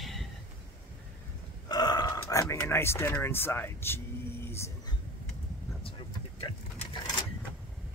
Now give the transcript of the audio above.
Having a nice dinner inside. Cheese and.